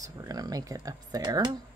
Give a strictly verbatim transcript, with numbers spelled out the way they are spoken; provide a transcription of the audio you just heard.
So we're gonna make it up there.